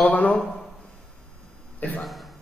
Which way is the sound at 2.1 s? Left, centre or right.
Centre.